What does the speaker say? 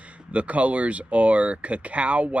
The colors are cacao